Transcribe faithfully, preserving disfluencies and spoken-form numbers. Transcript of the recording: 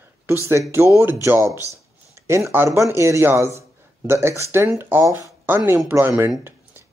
to secure jobs. In urban areas, the extent of unemployment